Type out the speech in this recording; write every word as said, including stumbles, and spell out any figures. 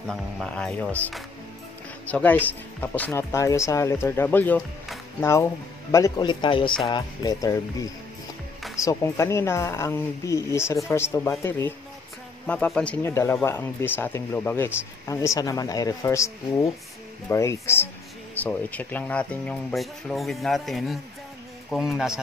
Ng maayos. So guys, tapos na tayo sa letter W. Now, balik ulit tayo sa letter B. So kung kanina ang B is refers to battery, mapapansin nyo dalawa ang B sa ating Blue Bagets. Ang isa naman ay refers to brakes. So i-check lang natin yung brake fluid natin kung nasa